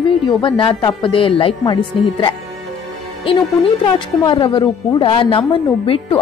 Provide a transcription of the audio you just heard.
ವಿಡಿಯೋವನ್ನ ತಪ್ಪದೆ ಲೈಕ್ ಮಾಡಿ ಸ್ನೇಹಿತರೆ. ಇನ್ನು ಪುನೀತ್ ರಾಜ್ಕುಮಾರ್ ಅವರು ಕೂಡ ನಮ್ಮನ್ನು ಬಿಟ್ಟು